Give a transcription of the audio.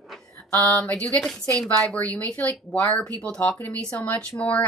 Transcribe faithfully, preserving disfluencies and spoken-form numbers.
Um, I do get the same vibe where you may feel like, why are people talking to me so much more?